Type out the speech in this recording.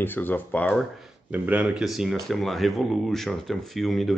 Rings of Power. Lembrando que assim, nós temos lá Revolution, nós temos filme do